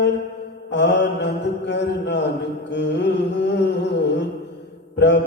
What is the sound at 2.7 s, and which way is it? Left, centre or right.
Carnatic music, left.